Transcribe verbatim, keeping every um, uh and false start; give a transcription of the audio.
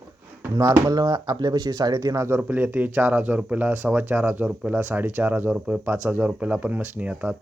Normal आपल्यापाशी साडेतीन हजार रुपयाला येते, चार हजार रुपयाला, सव्वा चार हजार रुपयाला, साडेचार हजार रुपये, पाच हजार रुपयाला पण मशनी येतात.